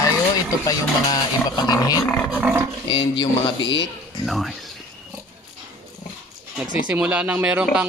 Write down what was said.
Tayo, ito pa yung mga iba pang inahin and yung mga biik. Nice. Nagsisimula nang meron kang